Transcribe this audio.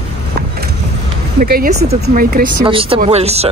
Наконец-то тут мои красивые Вообще-то больше.